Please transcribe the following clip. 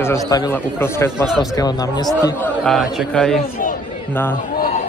Zastavila uprostřed Václavského náměstí a čekají na